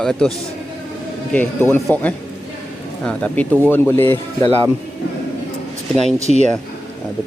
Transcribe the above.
400. Okey, turun fork eh. Ha, tapi turun boleh dalam setengah inci lah. Ha,